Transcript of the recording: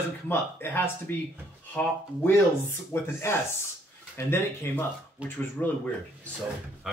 Come up. It has to be Hot Wheels with an S. And then it came up, which was really weird. So.